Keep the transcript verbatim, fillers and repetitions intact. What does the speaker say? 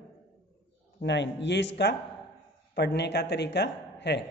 nine. ये इसका पढ़ने का तरीका है।